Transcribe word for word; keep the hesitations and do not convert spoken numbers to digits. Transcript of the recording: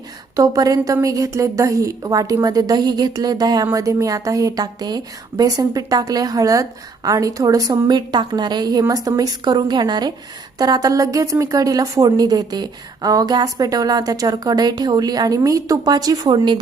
तोपर्यंत मी घेतले दही, वाटीमध्ये दही घेतले. दह्यामध्ये मी आता हे टाकते, बेसन पीठ टाकले, हळद आणि थोडंसं मीठ टाकणार आहे. हे मस्त मिक्स करून घेणार आहे. तर आता लगेच मी कढीला फोडणी देते. गॅस पेटवला, त्याच्यावर कढई ठेवली आणि मी तुपाची फोडणी.